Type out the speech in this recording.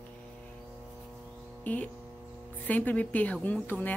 E sempre me perguntam, né,